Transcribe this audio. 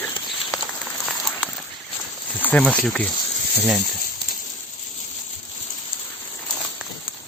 Це все маслюки. Гляньте.